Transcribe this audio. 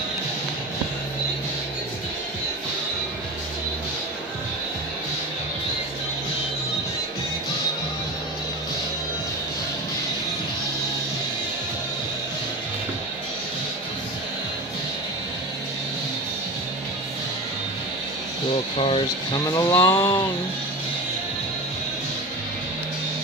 Squirrel cars coming along.